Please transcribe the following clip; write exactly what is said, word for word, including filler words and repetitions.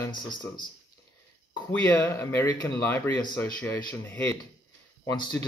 And sisters. Queer American Library Association head wants to.